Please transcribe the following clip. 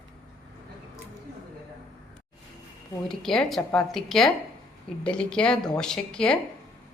പൂരിക്ക്, ചപ്പാത്തിക്ക്, ഇഡ്ഡലിക്ക്, ദോശയ്ക്ക്.